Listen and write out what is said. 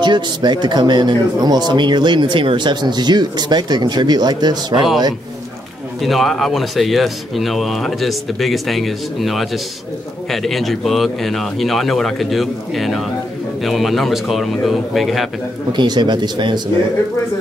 Did you expect to come in and almost, I mean, you're leading the team in receptions. Did you expect to contribute like this right away? You know, I want to say yes. You know, the biggest thing is, you know, I just had the injury bug, and, you know, I know what I could do. And, you know, when my number's called, I'm going to go make it happen. What can you say about these fans tonight?